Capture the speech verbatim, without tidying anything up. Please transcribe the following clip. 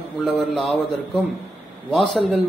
உள்ளவர்கள் ஆவதற்கும் வாசல்கள்.